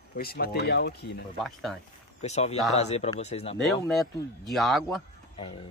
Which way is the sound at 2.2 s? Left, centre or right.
Centre.